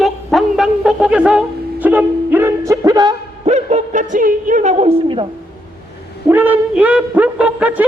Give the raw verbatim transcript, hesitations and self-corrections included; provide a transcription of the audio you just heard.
방방곡곡에서 지금 이런 집회가 불꽃같이 일어나고 있습니다. 우리는 이 불꽃같이